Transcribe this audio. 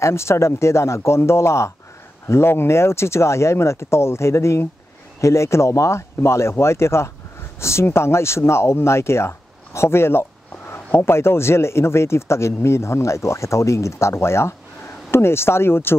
Amsterdam te dan a gondola, long neu chikchik a hiai mun a kitawl theihna ding hileh kilawm a, himahleh huaite kha singtang ngaihsutna a om nai kei a. Khovel ah hong paitou zel leh innovative takin mi'n hon ngaihtuah khe thou ding gintak huai a. Tuni study ut chu.